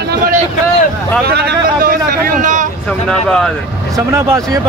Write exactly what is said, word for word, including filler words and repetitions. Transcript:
आपका इलाका आपका इलाका कौन सा है? समनाबाद। समनाबाद से।